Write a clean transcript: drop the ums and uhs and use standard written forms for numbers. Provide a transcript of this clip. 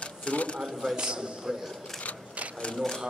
Through advice and prayer, I know how.